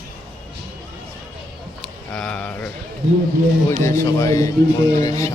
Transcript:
আর ওই যে সবাই মন্দিরের।